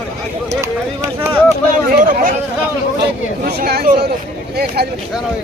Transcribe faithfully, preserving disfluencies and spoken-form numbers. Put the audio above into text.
Krishna.